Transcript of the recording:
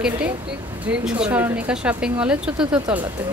এটি স্মরণিকা শপিং মলের চতুর্থ তলাতে।